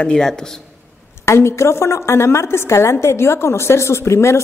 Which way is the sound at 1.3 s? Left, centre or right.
Left.